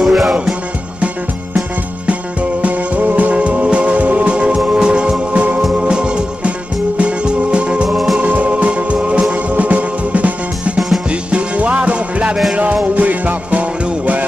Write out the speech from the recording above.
Dites-moi donc la belle, oui, quand.